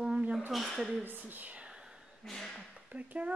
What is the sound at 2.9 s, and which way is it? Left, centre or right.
Speech, right.